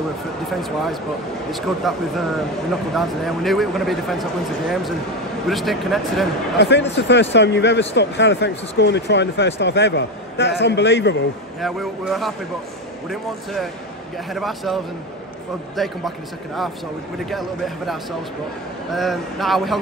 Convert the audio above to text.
Defence-wise, but it's good that we knuckled down today, and we knew it were going to be defence that wins the games, and we just didn't connect to them. I think that's the first time you've ever stopped Halifax from scoring a try in the first half ever. That's unbelievable. Yeah, we were happy, but we didn't want to get ahead of ourselves, and well, they come back in the second half, so we did get a little bit ahead of ourselves, but now we hung.